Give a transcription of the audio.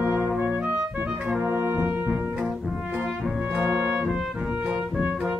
(no speech)